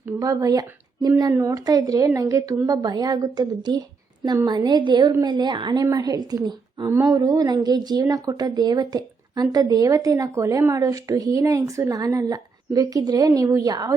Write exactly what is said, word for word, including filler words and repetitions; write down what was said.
ತುಂಬ ಭಯ. ನಿಮ್ಮನ್ನ ನೋಡ್ತಾ ಇದ್ರೆ ನನಗೆ ತುಂಬ ಭಯ ಆಗುತ್ತೆ ಬುದ್ಧಿ. ನಮ್ಮ ಮನೆ ದೇವ್ರ ಮೇಲೆ ಆಣೆ ಮಾಡಿ ಹೇಳ್ತೀನಿ, ಅಮ್ಮವರು ನನಗೆ ಜೀವನ ಕೊಟ್ಟ ದೇವತೆ. ಅಂಥ ದೇವತೆನ ಕೊಲೆ ಮಾಡೋಷ್ಟು ಹೀನ ಹೆಂಗಸು ನಾನಲ್ಲ. ಬೇಕಿದ್ರೆ ನೀವು ಯಾವ.